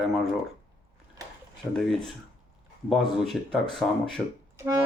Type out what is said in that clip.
Мажор. Що дивіться, бас звучить так само, що.